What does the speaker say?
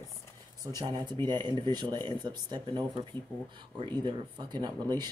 So try not to be that individual that ends up stepping over people or either fucking up relationships.